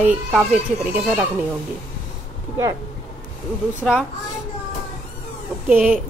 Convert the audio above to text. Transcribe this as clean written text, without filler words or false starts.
काफ़ी अच्छी तरीके से रखनी होगी, ठीक है। दूसरा कि।